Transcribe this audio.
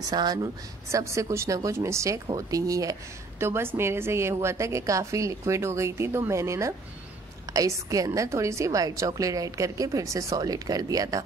इंसान हूँ, सबसे कुछ ना कुछ मिस्टेक होती ही है। तो बस मेरे से ये हुआ था कि काफ़ी लिक्विड हो गई थी, तो मैंने ना इसके अंदर थोड़ी सी white chocolate add करके फिर से सॉलिड कर दिया था।